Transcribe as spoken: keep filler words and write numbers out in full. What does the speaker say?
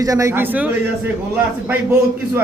নাই কিছু। আছে, গোলা আছে ভাই, বহুত কিছু।